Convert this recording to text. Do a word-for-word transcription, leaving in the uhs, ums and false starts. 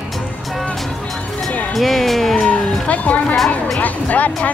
Yay! Congratulations. What time?